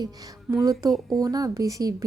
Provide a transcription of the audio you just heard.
মূলত ও না বেশি।